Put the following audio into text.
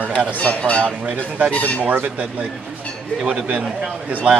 Had a subpar outing, right? Isn't that even more of it that like it would have been his last?